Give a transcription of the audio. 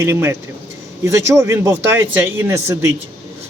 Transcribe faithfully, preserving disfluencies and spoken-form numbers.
міліметрів. Із-за чого він бовтається і не сидить.